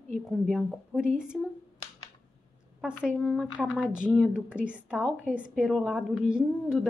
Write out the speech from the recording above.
E com Bianco Puríssimo. Passei uma camadinha do cristal, que é esse perolado lindo da